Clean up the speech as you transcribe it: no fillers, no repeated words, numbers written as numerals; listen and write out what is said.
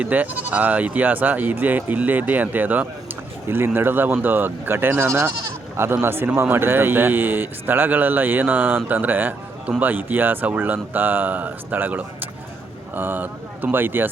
ಇದೆ ಆ ಇತಿಹಾಸ ಇಲ್ಲೇ ಇಲ್ಲೇ ಇದೆ ಅಂತೆ ಅದು. ಇಲ್ಲಿ ನಡೆದ ಒಂದು ಘಟನೆನ ಅದನ್ನು ಸಿನಿಮಾ ಮಾಡಿದ್ರೆ. ಈ ಸ್ಥಳಗಳೆಲ್ಲ ಏನು ಅಂತಂದರೆ ತುಂಬ ಇತಿಹಾಸ ಉಳ್ಳಂಥ ಸ್ಥಳಗಳು, ತುಂಬ ಇತಿಹಾಸ.